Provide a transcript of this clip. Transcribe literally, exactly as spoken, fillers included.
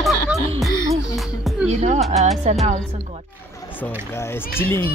You know, uh, Sana also got. So guys, chilling.